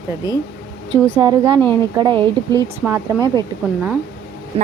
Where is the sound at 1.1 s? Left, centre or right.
Centre.